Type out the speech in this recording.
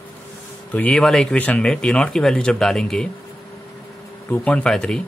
तो ये वाला इक्वेशन में टी not की वैल्यू जब डालेंगे 2.53।